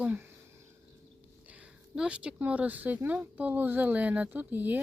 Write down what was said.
Дощик моросить, ну, полузелена. Тут є.